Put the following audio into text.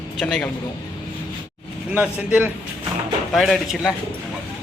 சென்னை கிளம்பிடுவோம். என்ன செந்தில், டயர்ட் ஆகிடுச்சுல்ல?